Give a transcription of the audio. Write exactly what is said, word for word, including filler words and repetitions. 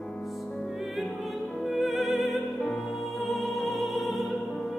(no speech)